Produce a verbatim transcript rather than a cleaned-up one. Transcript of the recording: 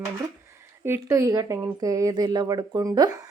ಅಂದರು. ಇಟ್ಟು ಈಗ ತೆಂಗಿನಕಾಯಿ ಇದೆಲ್ಲ ಒಡ್ಕೊಂಡು.